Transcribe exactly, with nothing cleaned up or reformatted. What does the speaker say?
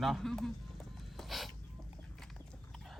เนาะ